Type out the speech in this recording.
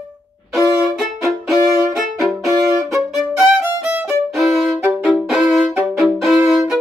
(no speech)